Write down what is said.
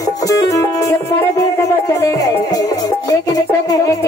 कि परदेस तो चले गए, लेकिन तुक है कि।